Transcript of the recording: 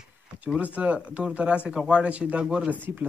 چې وروسته ته ورته راسې، که غواړې چې دا ګور د سی.